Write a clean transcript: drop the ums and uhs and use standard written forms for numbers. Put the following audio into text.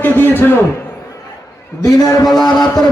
দিয়েছিল। দিনের বেলা রাতের।